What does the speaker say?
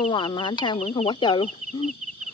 Mà anh sang vẫn không quá trời luôn.